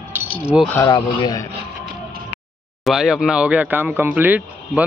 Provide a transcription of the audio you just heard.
वो ख़राब हो गया है। भाई अपना हो गया काम कंप्लीट। बंद।